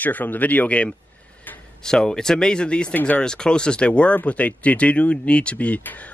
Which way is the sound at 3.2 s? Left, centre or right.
Centre.